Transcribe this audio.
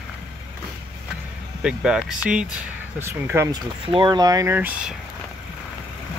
Big back seat. This one comes with floor liners.